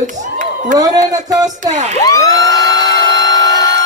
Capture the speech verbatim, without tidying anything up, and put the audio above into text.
Ronan Acosta.